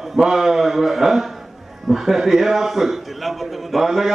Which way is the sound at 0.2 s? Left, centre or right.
Centre.